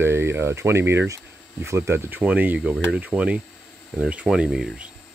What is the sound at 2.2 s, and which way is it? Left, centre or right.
Speech, centre.